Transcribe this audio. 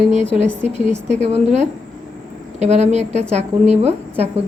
নিয়ে চলে এসেছি ফ্রিজ থেকে বন্ধুরা। এবার আমি একটা চাকু নেব, চাকু।